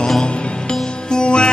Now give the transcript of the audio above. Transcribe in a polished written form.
When